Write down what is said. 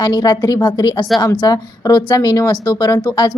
आणि रात्री भाकरी असा आमचा रोजचा मेनू असतो. परंतु आज.